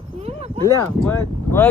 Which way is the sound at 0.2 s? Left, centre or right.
Right.